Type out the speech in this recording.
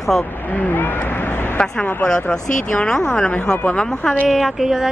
Pasamos por otro sitio, ¿no? A lo mejor pues vamos a ver aquello de